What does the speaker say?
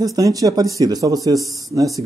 O restante é parecido, é só vocês, né, seguir.